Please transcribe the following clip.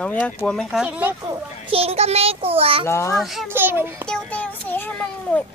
น้องย่ากลัวไหมคะ คินไม่กลัวคินก็ไม่กลัว เหรอ คินติ้วติ้วสิให้มันหมุน